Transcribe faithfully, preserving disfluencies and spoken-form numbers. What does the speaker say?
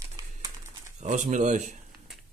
Raus mit euch.